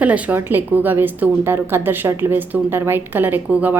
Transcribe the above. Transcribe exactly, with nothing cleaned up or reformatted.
Colour షర్ట్లు ఎక్కువగా వేస్తూ ఉంటారు. ఖద్దరు షర్ట్లు వేస్తూ ఉంటారు. వైట్ కలర్ ఎక్కువగా.